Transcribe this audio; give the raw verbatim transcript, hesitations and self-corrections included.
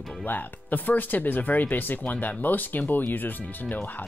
Lab. The first tip is a very basic one that most gimbal users need to know how